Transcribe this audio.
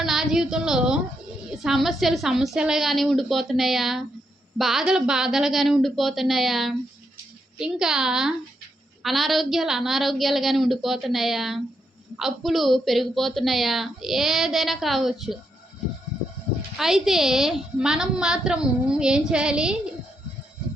నా జీవితంలో సమస్యలు సమస్యలుగానే ఉండిపోతున్నాయా? బాధలు బాధలుగానే ఉండిపోతున్నాయా? ఇంకా అనారోగ్యాలు అనారోగ్యాలుగానే ఉండిపోతున్నాయా? అప్పులు పెరిగిపోతున్నాయా? ఏదైనా కావచ్చు. అయితే మనం మాత్రము ఏం చేయాలి?